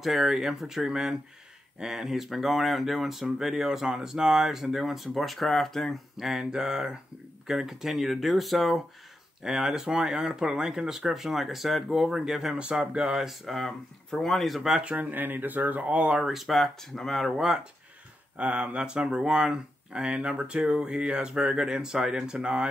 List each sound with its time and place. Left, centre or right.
0.0 s speech: centre
6.1 s speech: centre
9.4 s speech: centre
12.5 s speech: right
13.1 s speech: centre
13.5 s speech: centre
14.4 s speech: centre
15.0 s speech: right
16.0 s speech: right
16.3 s speech: centre
18.4 s speech: right; by 19.5 s centre
19.5 s speech: right
21.6 s speech: centre